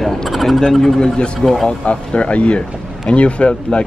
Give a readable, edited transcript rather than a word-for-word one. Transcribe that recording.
And then you will just go out after a year and you felt like